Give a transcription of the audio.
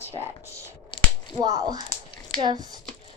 Stretch. Wow. Just.